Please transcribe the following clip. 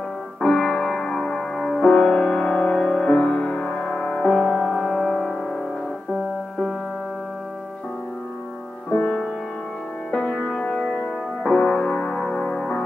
(no speech)